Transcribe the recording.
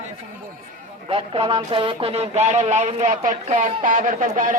गट क्रमांक 19, गाड्या लावून घ्या पटकन, ताबडतोब गाड्या.